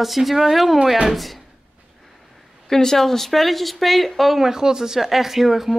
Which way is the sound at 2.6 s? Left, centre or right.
Centre.